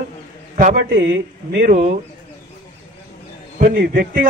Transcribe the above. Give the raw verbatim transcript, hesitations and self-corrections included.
కాబట్టి మీరు కొన్ని వ్యక్తిగత.